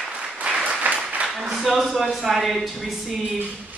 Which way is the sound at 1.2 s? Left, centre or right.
Centre.